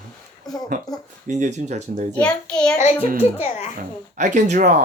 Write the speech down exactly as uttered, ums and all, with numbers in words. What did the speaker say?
민재 춤 잘 춘다, 그지? 이렇게 이렇게 음. 춤췄잖아. 어. I can draw.